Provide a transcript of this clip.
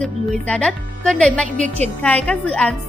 Dựng lưới giá đất, cần đẩy mạnh việc triển khai các dự án.